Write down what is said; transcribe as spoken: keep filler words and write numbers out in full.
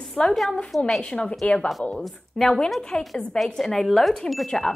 Slow down the formation of air bubbles. Now, when a cake is baked in a low temperature oven,